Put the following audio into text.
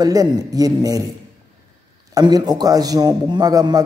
Lenn yéen maire yi, am ngeen occasion bu mag a mag.